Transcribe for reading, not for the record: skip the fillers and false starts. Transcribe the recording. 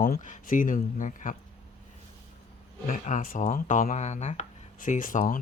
C1 นะครับ และ R2 ต่อมานะ C2